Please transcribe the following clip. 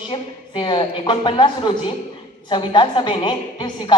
1949 रोजी संविधान सभेने ते स्वीकार.